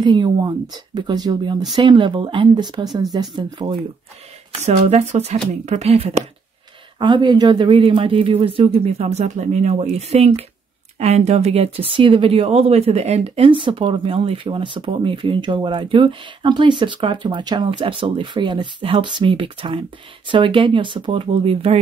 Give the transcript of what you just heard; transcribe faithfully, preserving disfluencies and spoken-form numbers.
You want, because you'll be on the same level and this person's destined for you. So that's what's happening. Prepare for that. I hope you enjoyed the reading, my dear viewers. Do give me a thumbs up. Let me know what you think. And don't forget to see the video all the way to the end in support of me, only if you want to support me, if you enjoy what I do. And please subscribe to my channel. It's absolutely free and it helps me big time. So again, your support will be very